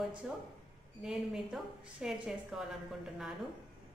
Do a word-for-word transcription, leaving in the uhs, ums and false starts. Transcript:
నేను మీతో షేర్ చేసుకోవాలనుకుంటున్నాను.